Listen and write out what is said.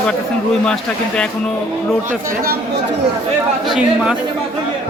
পারতেছেন রুই মাছটা কিন্তু এখনো লড়তেছে, শিং মাছ।